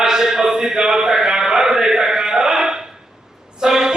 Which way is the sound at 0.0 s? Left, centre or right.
Centre.